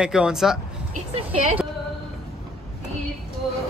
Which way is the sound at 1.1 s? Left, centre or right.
Right.